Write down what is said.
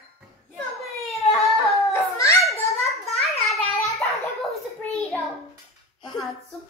Super hero. بس ما عنده نظارة، لا تعجبه super hero. بحط.